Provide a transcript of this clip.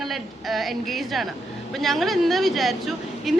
Engaged ആണ്. അപ്പം ഞങ്ങൾ ഇന്ന് വിചാരിച്ചു ഇന്ന്.